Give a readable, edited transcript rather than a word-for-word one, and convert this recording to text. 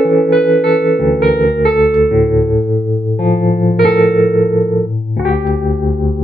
(no speech)